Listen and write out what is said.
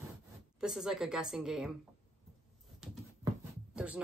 This is like a guessing game. There's no